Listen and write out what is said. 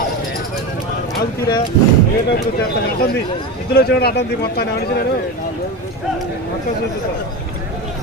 ఆగుతీరా పోయేటప్పుడు చేస్తాను. అడ్డంది ఎద్దులు వచ్చినప్పుడు అడ్డంది మొత్తాన్ని అనిచి నేను మొత్తం చూపిస్తాను.